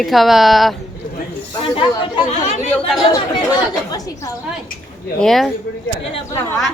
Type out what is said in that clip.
ખાવા. હે.